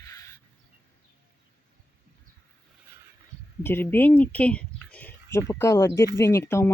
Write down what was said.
Дербенники. Вже показала дербенник там у.